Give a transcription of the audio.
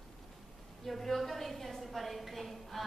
Yo creo que Alicia se parece a